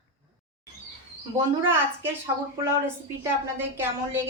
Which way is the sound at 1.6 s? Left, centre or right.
Centre.